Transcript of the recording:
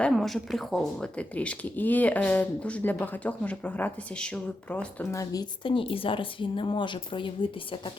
Може приховувати трішки. І дуже для багатьох може програтися, що ви просто на відстані, і зараз він не може проявитися так.